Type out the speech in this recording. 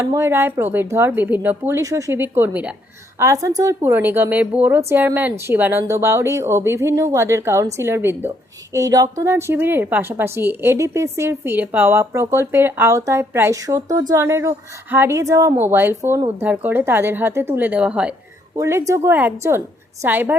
তন্ময় রায়, প্রবীর ধর, বিভিন্ন পুলিশ ও সিভিক কর্মীরা, আসানসোল পুর নিগমের বোরো চেয়ারম্যান শিবানন্দ বাউরি ও বিভিন্ন ওয়ার্ডের কাউন্সিলরবৃন্দ। এই রক্তদান শিবিরের পাশাপাশি এডিপিসির ফিরে পাওয়া প্রকল্পের আওতায় প্রায় 70 জনেরও হারিয়ে যাওয়া মোবাইল ফোন উদ্ধার করে তাদের হাতে তুলে দেওয়া হয়। উল্লেখযোগ্য একজন সাইবার।